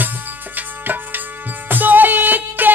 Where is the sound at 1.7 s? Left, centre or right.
Right.